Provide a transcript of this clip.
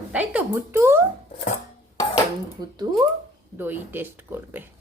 তাই তো ভুতু? ভুতু দই টেস্ট করবে।